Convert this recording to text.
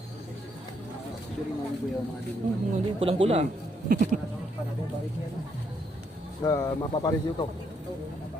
Hindi, pulang-pula. Na mapapares ito.